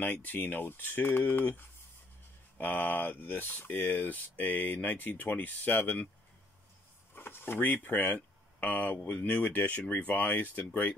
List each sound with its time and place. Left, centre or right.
0.0 s speech: left
2.5 s speech: left
7.2 s speech: left